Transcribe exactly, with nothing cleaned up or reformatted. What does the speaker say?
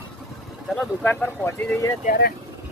ચલો, દુકાન પર પહોંચી જઈએ ત્યારે.